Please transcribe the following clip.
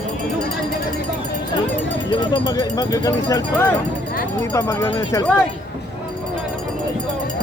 Yung iba magagaling self no? Yung iba magagaling self.